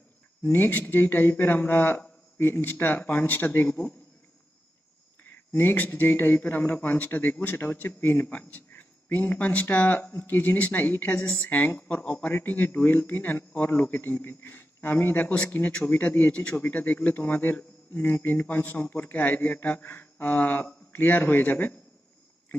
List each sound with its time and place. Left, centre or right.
0.5 s a man's voice: left
5.2 s a man's voice: left
15.2 s a man's voice: centre